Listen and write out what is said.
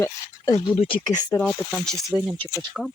Буду тільки стирати там чи свиням, чи качкам.